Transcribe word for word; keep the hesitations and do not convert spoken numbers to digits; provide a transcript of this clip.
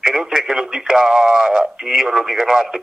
È inutile che lo dica io, lo dicano altri.